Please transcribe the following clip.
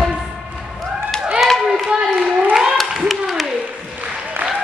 Everybody rock tonight!